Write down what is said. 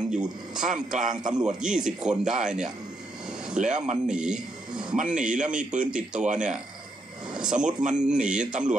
อยู่ท่ามกลางตำรวจ20 คนได้เนี่ย แล้วมันหนีแล้วมีปืนติดตัวเนี่ย สมมติมันหนีตำรวจ